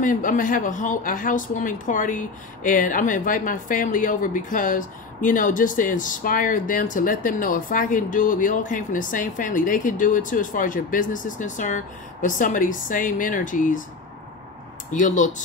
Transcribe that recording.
I'm gonna have a housewarming party, and I'm gonna invite my family over because, you know, just to inspire them, to let them know if I can do it, we all came from the same family. They can do it too as far as your business is concerned. But some of these same energies, you're a little